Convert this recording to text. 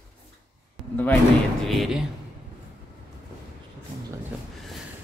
Двойные двери. Что там за?